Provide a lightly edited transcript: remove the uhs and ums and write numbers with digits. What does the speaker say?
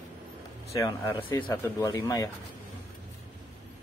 Xeon RC 125 ya.